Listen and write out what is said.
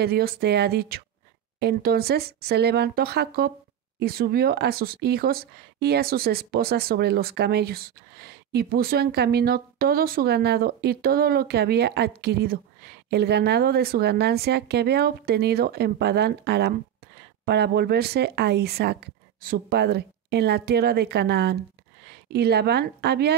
Dios te ha dicho. Entonces se levantó Jacob y subió a sus hijos y a sus esposas sobre los camellos, y puso en camino todo su ganado y todo lo que había adquirido, el ganado de su ganancia que había obtenido en Padán Aram, para volverse a Isaac, su padre, en la tierra de Canaán. Y Labán había